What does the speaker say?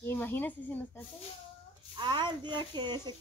Imagínese si nos casamos. Ah, el día que se